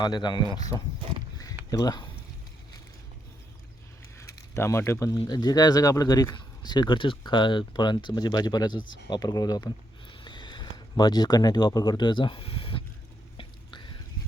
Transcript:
आले चांगले मस्त. हे बघा, टमाटे पण जे काय सगळं आपल्या घरी घरचेच फळांचं म्हणजे भाजीपाल्याचाच वापर करतो आपण, भाजी करण्यात वापर करतो याचा.